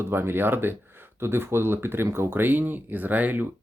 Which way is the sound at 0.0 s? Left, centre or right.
Right.